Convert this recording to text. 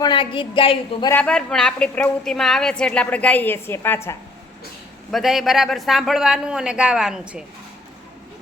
પણ આ ગીત ગાયું હતું, બરાબર? પણ આપણી પ્રવૃત્તિમાં આવે છે એટલે આપણે ગાઈએ છીએ પાછા. બધાએ બરાબર સાંભળવાનું અને ગાવાનું છે.